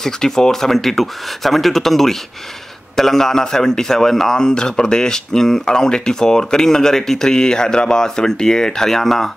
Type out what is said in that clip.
64, 72, 72 tandoori. Telangana 77, Andhra Pradesh around 84, Karimnagar 83, Hyderabad 78, Haryana.